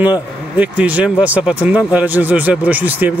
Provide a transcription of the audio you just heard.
Ekleyeceğim WhatsApp hattından aracınıza özel broşür isteyebilirsiniz.